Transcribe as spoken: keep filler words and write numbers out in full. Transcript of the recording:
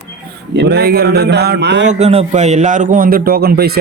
குறைகள் இருக்குன்னா டோக்கன் இப்போ எல்லாருக்கும் வந்து டோக்கன் போய்.